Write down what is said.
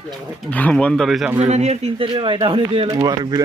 बन्द रहेछ हाम्रो। 300 रुपियाँ फाइदा हुने थियो। मुबारक।